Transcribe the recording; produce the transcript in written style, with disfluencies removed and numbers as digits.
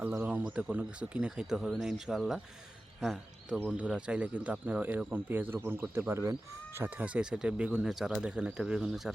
আল্লাহর রহমতে কোনো কিছু কিনে খাইতে হবে না ইনশাআল্লাহ। হ্যাঁ, তো বন্ধুরা চাইলে কিন্তু আপনারাও এরকম পেঁয়াজ রোপণ করতে পারবেন। সাথে আছে এই সাইডে বেগুনের চারা, দেখেন একটা বেগুনের চারা।